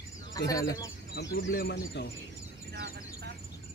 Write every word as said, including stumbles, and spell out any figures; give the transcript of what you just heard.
Kaya lang, ang problema nito,